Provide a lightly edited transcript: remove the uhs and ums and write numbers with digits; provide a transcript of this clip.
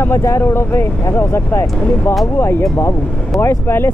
मचा है रोडों पे, ऐसा हो सकता है। नहीं बाबू आई है बाबू। गाइस पहले।